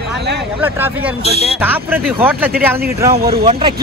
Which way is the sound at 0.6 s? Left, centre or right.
Centre.